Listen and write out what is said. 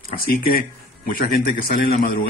Así que mucha gente que sale en la madrugada.